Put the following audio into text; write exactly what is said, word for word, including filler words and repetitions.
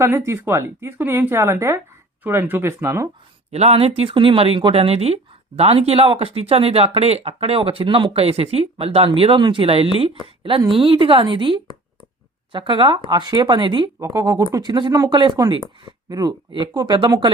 అనేది తీసుకోవాలి. తీసుకుని ఏం చేయాలంటే చూడండి చూపిస్తున్నాను. ఇలా అనేది తీసుకుని మరి ఇంకోటి అనేది దానికి ఇలా ఒక స్టిచ్ అనేది అక్కడే అక్కడే ఒక చిన్న ముక్క వేసేసి మళ్ళీ దాని మీద నుంచి ఇలా వెళ్ళి ఇలా నీట్గా అనేది చక్కగా ఆ షేప్ అనేది ఒక్కొక్క కుట్టు చిన్న చిన్న ముక్కలు వేసుకోండి. మీరు ఎక్కువ పెద్ద ముక్కలు.